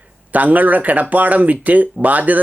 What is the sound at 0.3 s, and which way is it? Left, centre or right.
Speech, right.